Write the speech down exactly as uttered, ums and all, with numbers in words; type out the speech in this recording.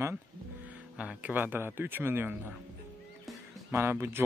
Kvadrati uch milliondan. Mana bu.